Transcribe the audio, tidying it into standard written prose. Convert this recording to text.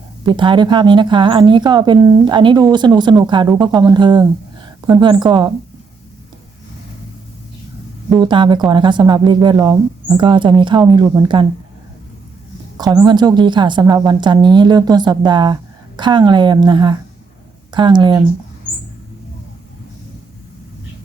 ปิดท้ายด้วยภาพนี้นะคะ อันนี้ก็เป็นอันนี้ดูสนุกสนุกค่ะดูเพื่อความบันเทิง เพื่อนๆก็ ดูตามไปก่อนนะคะสำหรับเลขแวดล้อม มันก็จะมีเข้ามีหลุดเหมือนกัน ขอให้เพื่อนๆโชคดีค่ะสำหรับวันจันทร์นี้เริ่มต้นสัปดาห์ข้างแรมนะคะ ข้างแรม